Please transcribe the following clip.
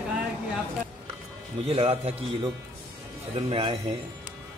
मुझे लगा था कि ये लोग सदन में आए हैं।